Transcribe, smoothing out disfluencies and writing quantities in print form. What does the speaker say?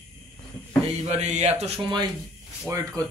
এইবারে এত সময় ওয়েট করতে।